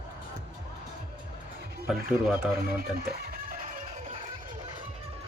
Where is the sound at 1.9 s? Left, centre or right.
Centre.